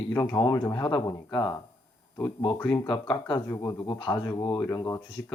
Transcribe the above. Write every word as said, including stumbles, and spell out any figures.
이런 경험을 좀 하다 보니까 또 뭐 그림값 깎아주고 누구 봐주고 이런 거 주식.